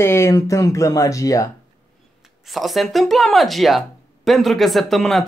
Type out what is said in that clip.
Se întâmplă magia. Sau se întâmplă magia. Pentru că săptămâna